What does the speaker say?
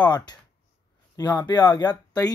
8, तो यहाँ पे आ गया 23।